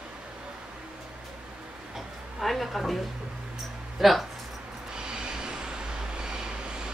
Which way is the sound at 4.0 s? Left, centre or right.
Centre.